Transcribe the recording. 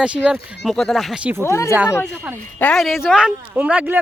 আসিবার মুখত এনা হাসি ফুটিল, যা হোক। এই রেজওয়ান, উমরাগিলা।